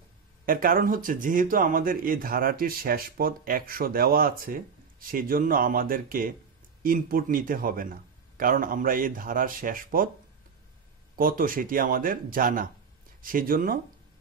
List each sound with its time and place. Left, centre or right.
0.5 s speech: right
11.1 s speech: right